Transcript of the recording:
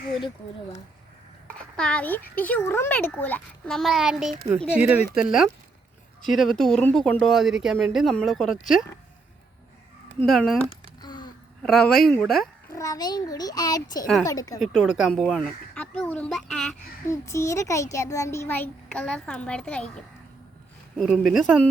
കുരു കുരുവാ പാവി. പക്ഷെ ഉറുമ്പെടുക്കൂല. നമ്മൾ കണ്ട്. ചീര വിത്തെല്ലാം, ചീര വിത്ത് ഉറുമ്പ് കൊണ്ടുപോകാതിരിക്കാൻ വേണ്ടി നമ്മൾ കുറച്ച് എന്താണ് റവയും കൂടെ റവയും കൂടി ആഡ് ചെയ്ത് കൊടുക്കും. ഇട്ട് കൊടുക്കാൻ പോവാണ്. അപ്പൊ ഉറുമ്പ് ചീര കഴിക്കാതെ ഈ വൈറ്റ് കളർ സംഭവം എടുത്ത് കഴിക്കും. ഉറുമ്പിന്.